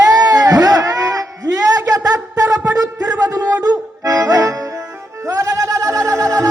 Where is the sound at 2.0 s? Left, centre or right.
Right.